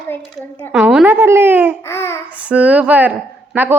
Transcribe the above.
పెట్టుకుంటా. అవునా తల్లి? సూపర్. నాకు.